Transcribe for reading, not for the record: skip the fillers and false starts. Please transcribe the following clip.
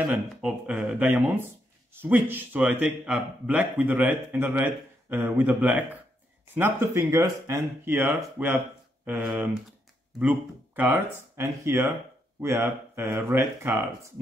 Of diamonds, switch, so I take a black with a red and a red with a black, snap the fingers, and here we have blue cards and here we have red cards.